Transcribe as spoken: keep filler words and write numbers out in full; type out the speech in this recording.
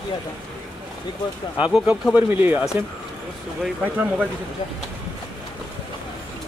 आपको कब खबर मिली आसिम? सुबह। भाई, थोड़ा मोबाइल पीछे।